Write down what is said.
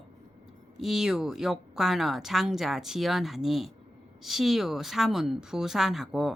이유 욕관어 장자 지연하니 시유 사문 부산하고.